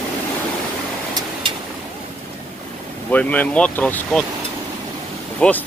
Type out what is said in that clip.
Voi me motro skot.